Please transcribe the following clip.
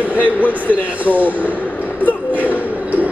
Pay Winston, asshole. Fuck you!